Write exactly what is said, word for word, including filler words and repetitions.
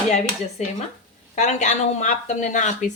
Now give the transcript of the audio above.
આવી જશે એમાં, કારણ કે આનો હું માપ તમને ના આપી.